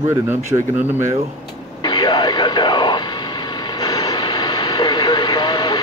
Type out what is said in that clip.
And I'm checking on the mail. Yeah, I got down.